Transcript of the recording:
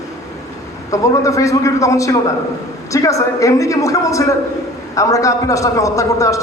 তো বলবেন তো ফেসবুক ইউটিউব তখন ছিল না, ঠিক আছে, এমনি কি মুখে বলছিলেন আমরা কাব বিন আশরাফকে হত্যা করতে আসছি?